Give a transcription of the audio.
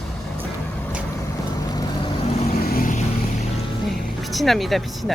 네, 빛이 납니다. 빛이 나.